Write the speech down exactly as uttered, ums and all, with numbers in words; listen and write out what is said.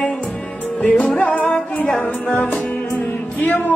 දිවුරා කියන්නම්. කියමු.